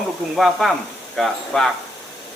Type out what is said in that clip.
ลูกทุ่งว่าฟาร์มก็ฝาก